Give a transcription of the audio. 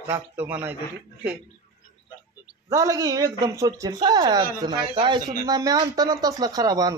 धाकटं म्हणायचं ते. झालं की एकदम स्वच्छ, काय अडचण आहे काय सुद्धा. मी आणताना तसला खराब आणला.